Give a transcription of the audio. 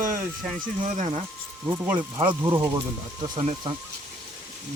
ಶೆಣ್ಸಿ ಹೋದಾನ ರೂಟ್ಗಳು ಭಾಳ ದೂರ ಹೋಗೋದಿಲ್ಲ, ಅಷ್ಟು ಸಣ್ಣ.